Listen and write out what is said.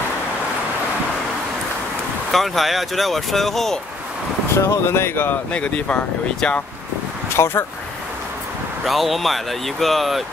刚才呀，就在我身后的那个地方有一家超市，然后我买了一个。